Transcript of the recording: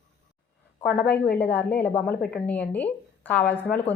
కొండపైకి వెళ్ళే దారిలో ఇలా బొమ్మలు పెట్టున్నాయండి. కావాల్సిన వాళ్ళు.